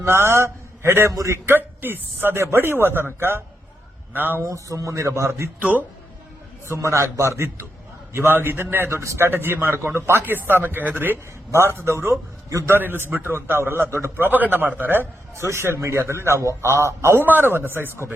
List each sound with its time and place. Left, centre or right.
0.0 s a man's voice: right
1.5 s a man's voice: right
4.4 s speech: right
5.5 s a man's voice: right
6.7 s a man's voice: right
12.7 s a man's voice: right